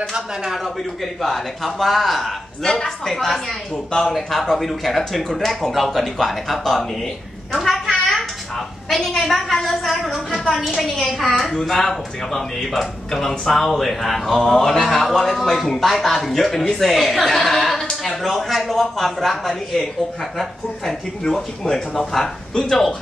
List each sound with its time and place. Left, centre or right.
0.1 s speech: centre
1.2 s speech: centre
2.6 s speech: centre
7.5 s a sound: centre
10.4 s a woman's voice: centre
21.6 s speech: centre